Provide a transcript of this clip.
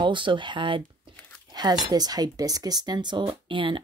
Also has this hibiscus stencil, and